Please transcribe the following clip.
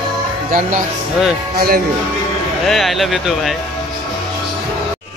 Janna, I love you. Hey, I love you too, bhai.